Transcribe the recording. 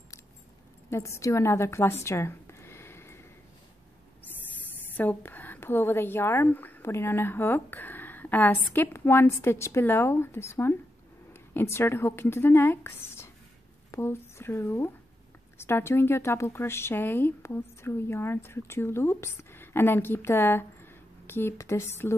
Let's do another cluster. So pull over the yarn, put it on a hook, skip one stitch below this one, insert hook into the next, pull through, start doing your double crochet, pull through yarn through two loops, and then keep this loop.